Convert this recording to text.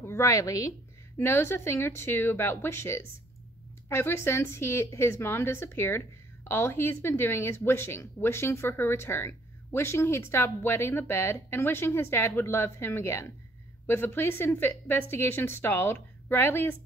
Riley, knows a thing or two about wishes. Ever since his mom disappeared, all he's been doing is wishing, wishing for her return, wishing he'd stop wetting the bed, and wishing his dad would love him again. With the police investigation stalled, Riley is